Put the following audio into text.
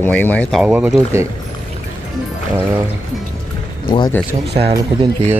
Nguyện mà thấy tội quá cô chú anh chị. Quá trời xót xa luôn cô chú anh chị ơi.